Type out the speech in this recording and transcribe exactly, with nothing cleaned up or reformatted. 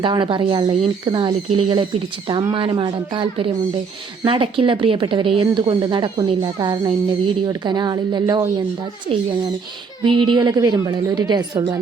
എന്താണ് പറയാനുള്ളത്? എനിക്ക് നാല് കിളികളെ പിടിച്ചിട്ട് അമ്മാനമാടാൻ താല്പര്യമുണ്ട്. നടക്കില്ല പ്രിയപ്പെട്ടവരെ. എന്തുകൊണ്ട് നടക്കുന്നില്ല? കാരണം എന്നെ വീഡിയോ എടുക്കാൻ ആളില്ലല്ലോ. എന്താ ചെയ്യുക ഞാൻ? വീഡിയോയിലൊക്കെ വരുമ്പോഴല്ലേ ഒരു രസമുള്ളൂ.